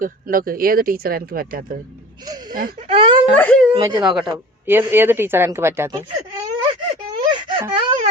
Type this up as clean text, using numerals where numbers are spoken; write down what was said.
നോക്ക്, ഏത് ടീച്ചറാ എനിക്ക് പറ്റാത്തത്? ഉമ്മച്ചി നോക്കട്ടെ, ഏത് ടീച്ചറാ എനിക്ക് പറ്റാത്തത്?